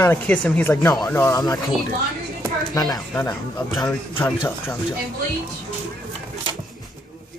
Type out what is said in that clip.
To kiss him. He's like, no, no, I'm not cool with it. Not now, not now. I'm trying to be tough, trying to be tough. And bleach.